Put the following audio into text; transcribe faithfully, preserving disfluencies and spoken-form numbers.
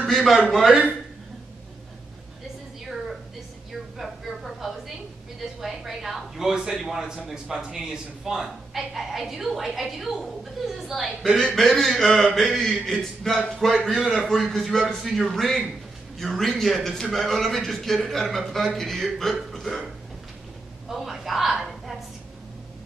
Be my wife? This is your, this, you're, you're proposing this way right now? You always said you wanted something spontaneous and fun. I, I, I do, I, I do, but this is like... Maybe, maybe, uh, maybe it's not quite real enough for you because you haven't seen your ring. Your ring yet. That's in my, oh, let me just get it out of my pocket here. Oh my God, that's...